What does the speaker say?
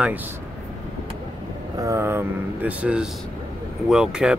Nice. This is well kept.